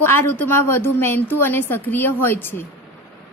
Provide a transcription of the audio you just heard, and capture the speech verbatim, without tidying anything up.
આ ઋતુમાં વધુ મહેનતુ અને સક્રિય હોય છે.